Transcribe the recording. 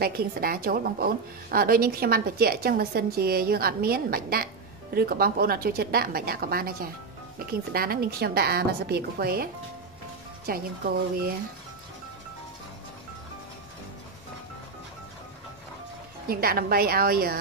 Baking soda ចូលបងប្អូនដូចនេះខ្ញុំបានបញ្ជាក់អញ្ចឹងបើសិនជាយើងអត់មានមិនបាច់ដាក់ឬក៏បងប្អូនអត់ចូលចិត្តដាក់មិនបាច់ដាក់ក៏បានដែរចា។ Baking soda ហ្នឹងនាងខ្ញុំដាក់មួយស្លាបព្រាកាហ្វេចា។ យើងកូរវាយើងដាក់ដើម្បីឲ្យ